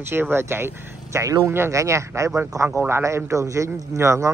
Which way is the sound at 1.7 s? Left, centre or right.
Right.